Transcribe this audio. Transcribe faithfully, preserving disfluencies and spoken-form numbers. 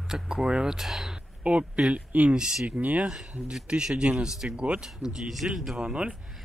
Такой вот Opel Insignia, две тысячи одиннадцатый год, дизель два ноль.